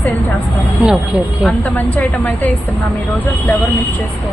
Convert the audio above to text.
Sale చేస్తారు. Okay okay అంత మంచి ఐటమ్ అయితే ఇస్తున్నాం ఈ రోజు. అసలు ఎవరు మిస్ చేసుకో.